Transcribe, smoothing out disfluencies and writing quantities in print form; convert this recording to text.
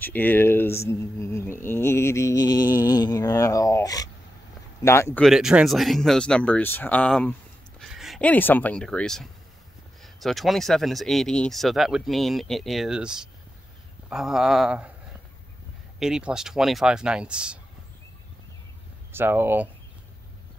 Is 80. Oh, not good at translating those numbers. 80 something degrees. So 27 is 80, so that would mean it is 80 plus 25 ninths. So